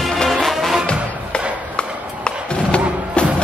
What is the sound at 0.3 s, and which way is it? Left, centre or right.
Music, centre.